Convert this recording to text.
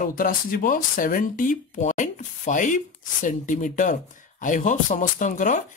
ଉତ୍ତର ଆସିଯିବ 70.5 centimetre. I Hope ସମସ୍ତଙ୍କର।